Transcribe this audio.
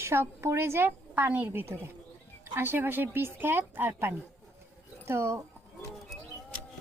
সব পড়ে যায় পানির ভিতরে, আশেপাশে বীজ ক্ষেত আর পানি। তো।